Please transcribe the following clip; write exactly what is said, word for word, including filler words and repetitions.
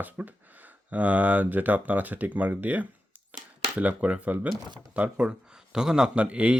Passport যেটা আপনার আছে টিকমার্ক দিয়ে ফিল আপ করে ফেলবেন। তারপর তখন আপনার এই।